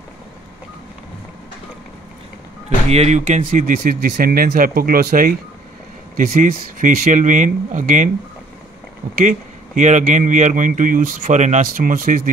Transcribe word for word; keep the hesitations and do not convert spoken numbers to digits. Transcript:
So here you can see this is descendens hypoglossi, this is facial vein again. Okay, here again we are going to use for anastomosis.